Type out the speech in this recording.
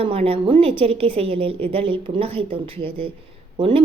முன் எச்சரிக்கை செயலில் இதழில் புன்னகை தோன்றியது. ஒன்றுமில்லை.